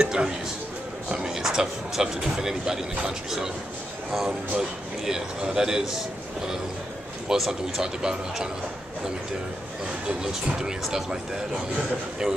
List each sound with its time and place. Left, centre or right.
0.0 s a sound: centre
1.1 s speech: centre
4.6 s speech: centre
7.3 s speech: centre
10.8 s speech: centre